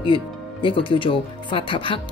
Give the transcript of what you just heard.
月，一個叫做法塔赫。